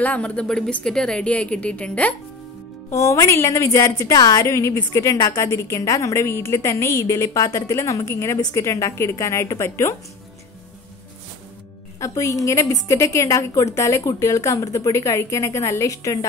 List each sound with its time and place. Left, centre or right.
0.0 s a woman's voice: left
0.8 s a woman's voice: centre
2.9 s a woman's voice: left
3.6 s a woman's voice: left
4.9 s a woman's voice: left
5.4 s a woman's voice: left
12.0 s a woman's voice: left